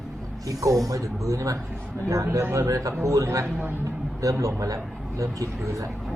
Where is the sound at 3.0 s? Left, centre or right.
Right.